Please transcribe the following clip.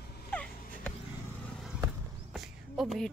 ओ।